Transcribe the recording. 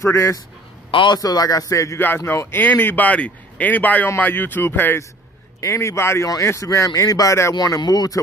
For this. Also, like I said, if you guys know anybody on my YouTube page, anybody on Instagram, anybody that want to move to